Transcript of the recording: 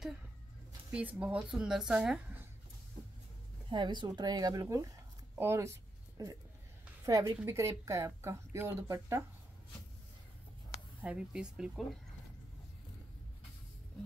Piece बहुत सुंदर सा है, हैवी सूट रहेगा बिल्कुल। और इस फैब्रिक भी क्रेप का है आपका, प्योर दुपट्टा, हैवी पीस बिल्कुल।